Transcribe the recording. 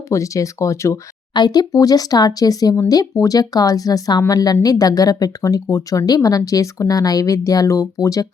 పూజ చేసుకోవచ్చు. అయితే పూజ స్టార్ట్ చేసే ముందే పూజకు కావాల్సిన సామాన్లన్నీ దగ్గర పెట్టుకొని కూర్చోండి. మనం చేసుకున్న నైవేద్యాలు, పూజకు.